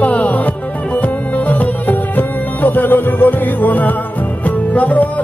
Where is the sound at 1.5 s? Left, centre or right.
Left.